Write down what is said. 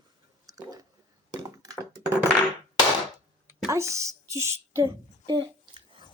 Ay düştü.